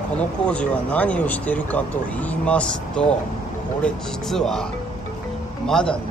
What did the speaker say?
この工事は何をしてるかと言いますと、これ実はまだ。